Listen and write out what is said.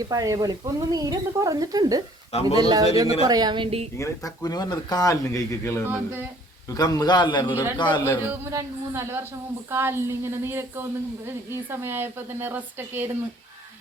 പഴയ പോലെ ഇപ്പൊ ഒന്ന് നീരൊന്ന് കുറഞ്ഞിട്ടുണ്ട്. ഇതെല്ലാവരും ഒന്ന് കുറയാൻ വേണ്ടി. ഇങ്ങനെ തക്കുനി വന്നത് കാലിനും കൈക്കൊക്കെ വന്നത്. കന്ന് കാലിലായിരുന്നു, ഒരു കാലിലായിരുന്നു. ഒരു 2-3-4 വർഷം മുമ്പ് കാലിന് ഇങ്ങനെ നീരൊക്കെ വന്ന് ഈ സമയമായപ്പോ തന്നെ റെസ്റ്റ് ഒക്കെ ആയിരുന്നു.